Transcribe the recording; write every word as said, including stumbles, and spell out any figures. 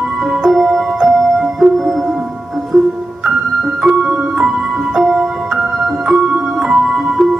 (no speech)